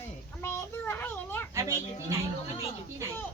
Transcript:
เมย์ซื้อให้อันเนี้ย อาเมอยู่ที่ไหนลูกอาเมอยู่ที่ไหน